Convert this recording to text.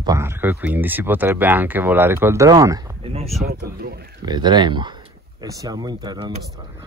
Parco e quindi si potrebbe anche volare col drone. E non solo col drone. Vedremo. E siamo in terra nostrana.